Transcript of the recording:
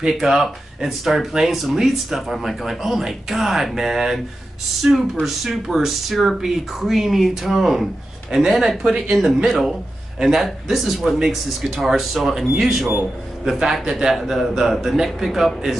Pickup and started playing some lead stuff, I'm like going, oh my god, man, super, super syrupy, creamy tone. And then I put it in the middle, and this is what makes this guitar so unusual. The fact that the neck pickup is